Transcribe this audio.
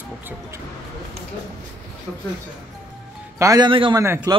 सबसे अच्छा। कहाँ जाने का मन है? क्लब?